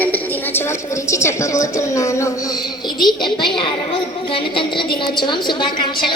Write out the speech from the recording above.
దినోత్సవం గురించి చెప్పబోతున్నాను. ఇది 76వ గణతంత్ర దినోత్సవం శుభాకాంక్షలు.